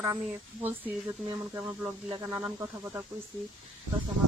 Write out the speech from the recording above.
আমি বলছি যে তুমি এমন কেমন ব্লগ দিলে, নানান কথা বার্তা কইছি। আমার।